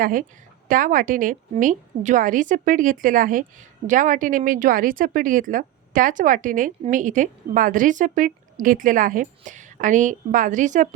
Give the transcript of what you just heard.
आहे त्या वाटीने मी ज्वारीचं पीठ घेतलेलं आहे. ज्या वाटीने मी ज्वारीचं पीठ घेतलं त्याच वाटीने मी इथे बाजरीचं पीठ घेतलेलं आहे आणि बाजरीचं.